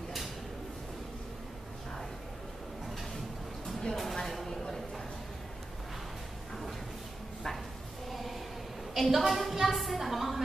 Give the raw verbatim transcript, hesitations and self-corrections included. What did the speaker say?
Yo no me manejo bien con esto. Vale. En todas las clases las vamos a